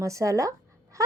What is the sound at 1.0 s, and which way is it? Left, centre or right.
Frog, right.